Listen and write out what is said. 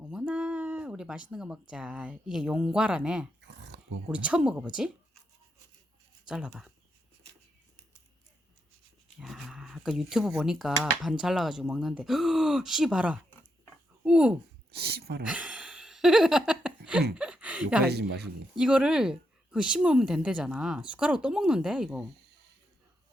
어머나, 우리 맛있는 거 먹자. 이게 용과라며. 우리 처음 먹어보지? 잘라봐. 야, 아까 유튜브 보니까 반 잘라가지고 먹는데 씨 봐라. 오, 씨발아. 욕하지 마시고. 이거를 그 씹으면 된대잖아. 숟가락으로 또 먹는데 이거.